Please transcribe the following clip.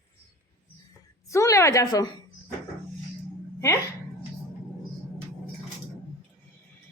શું લેવા જાશો? હે?